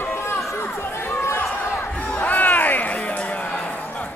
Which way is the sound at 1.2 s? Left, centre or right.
Left.